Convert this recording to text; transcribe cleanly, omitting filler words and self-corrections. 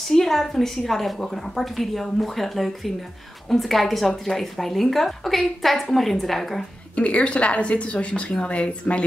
Sieraden. Van die sieraden heb ik ook een aparte video. Mocht je dat leuk vinden om te kijken, zal ik die er even bij linken. Oké, tijd om erin te duiken. In de eerste lade zitten, zoals je misschien wel weet, mijn